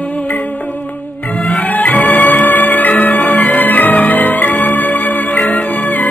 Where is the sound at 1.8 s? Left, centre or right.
Left.